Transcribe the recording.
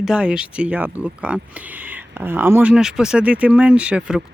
Даєш ці яблука. А можна ж посадити менше фруктів.